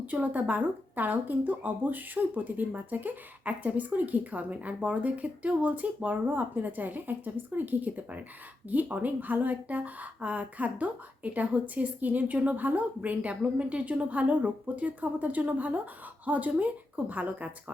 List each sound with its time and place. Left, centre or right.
0.0 s a woman's voice: right